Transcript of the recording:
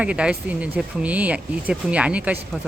날 수 있는 제품이 이 제품이 아닐까 싶어서.